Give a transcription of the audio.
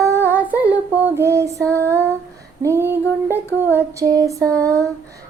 ఆశలు పోగేసా, నీ గుండెకు వచ్చేసా.